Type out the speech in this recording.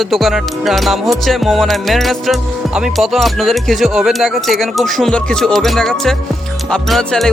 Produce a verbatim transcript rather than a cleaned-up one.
দোকানের নাম হচ্ছে মোমানা মেরিন স্টোর। আমি প্রথম আপনাদের কিছু ওভেন দেখাচ্ছি। এখানে খুব সুন্দর কিছু ওভেন দেখাচ্ছে, আপনারা চাইলে।